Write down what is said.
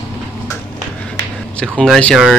这烘干箱。